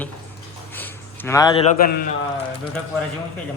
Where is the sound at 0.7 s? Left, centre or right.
Centre.